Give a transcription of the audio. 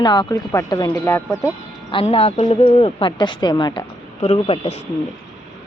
ఆకులకి పట్టవండి, లేకపోతే అన్ని ఆకులు పట్టేస్తాయి అన్నమాట, పురుగు పట్టేస్తుంది.